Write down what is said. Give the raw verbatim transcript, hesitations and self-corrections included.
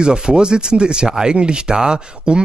Dieser Vorsitzende ist ja eigentlich da, um